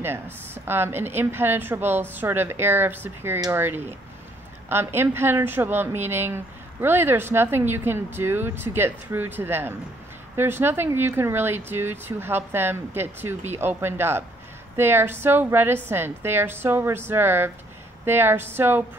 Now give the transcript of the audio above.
An impenetrable sort of air of superiority. Impenetrable meaning really there's nothing you can do to get through to them. There's nothing you can really do to help them get to be opened up. They are so reticent. They are so reserved. They are so